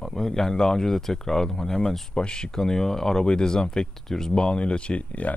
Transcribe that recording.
Yani daha önce de tekrarladım. Hani hemen üst baş yıkanıyor, arabayı dezenfekte ediyoruz. Banu'yla yani.